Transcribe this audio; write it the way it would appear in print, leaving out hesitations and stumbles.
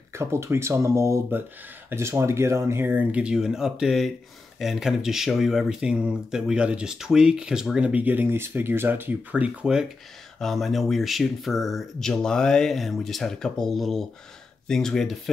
Couple tweaks on the mold, but I just wanted to get on here and give you an update and kind of just show you everything that we got to just tweak, because we're going to be getting these figures out to you pretty quick. I know we are shooting for July, and we just had a couple little things we had to